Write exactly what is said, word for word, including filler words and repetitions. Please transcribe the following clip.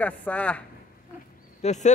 Caçar. Terceiro.